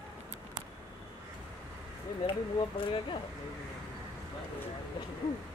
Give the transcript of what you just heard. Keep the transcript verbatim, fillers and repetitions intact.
ये मेरा भी मुंह पकड़ेगा क्या?